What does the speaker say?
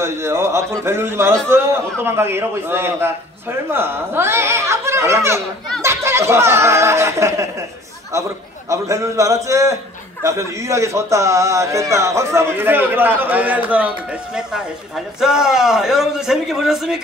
이제 앞으로 벨 누르지 말았어? 못 도망가게 이러고 있어야겠다. 설마. 너네 앞으로 나타나지 마. 앞으로 벨 누르지 말았지? 야, 그래도 유일하게 졌다. 됐다. 박수 한번 주세요. 우리 마지막으로 노래하는 사람. 열심히 했다. 열심히 달렸어. 자, 여러분들 재밌게 보셨습니까?